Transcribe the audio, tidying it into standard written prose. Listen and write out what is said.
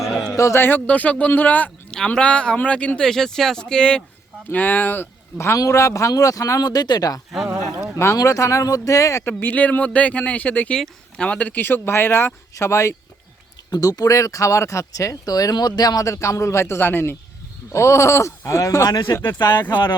তো যাই হোক দর্শক বন্ধুরা, আমরা আমরা কিন্তু এসেছি আজকে ভাঙ্গুড়া ভাঙ্গুড়া থানার মধ্যেই তো এটা, ভাঙ্গুড়া থানার মধ্যে একটা বিলের মধ্যে। এখানে এসে দেখি আমাদের কৃষক ভাইরা সবাই দুপুরের খাবার খাচ্ছে। তো এর মধ্যে আমাদের কামরুল ভাই তো জানেনি, ও আবার মানুষের তো চা খাওয়ার।